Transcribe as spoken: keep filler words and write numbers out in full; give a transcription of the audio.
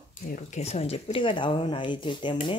이렇게 해서 이제 뿌리가 나온 아이들 때문에.